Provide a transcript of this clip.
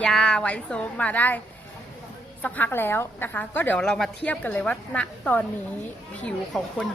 ยา White Soap มาได้ สักพักแล้วนะคะ ก็เดี๋ยวเรามาเทียบกันเลยว่าณตอนนี้ผิวของคน